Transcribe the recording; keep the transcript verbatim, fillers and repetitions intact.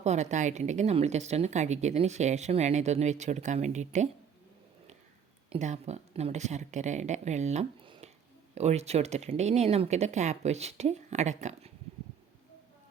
പുറത്തായിട്ടുണ്ടെങ്കിൽ നമ്മൾ ജസ്റ്റ് ഒന്ന് കഴുകിയതിന് ശേഷം വേണം ഇതൊന്ന് വെച്ച് കൊടുക്കാൻ വേണ്ടിയിട്ട്. ഇതാ അപ്പോൾ നമ്മുടെ ശർക്കരയുടെ വെള്ളം ഒഴിച്ചു കൊടുത്തിട്ടുണ്ട്. ഇനി നമുക്കിത് ക്യാപ്പ് വെച്ചിട്ട് അടക്കാം.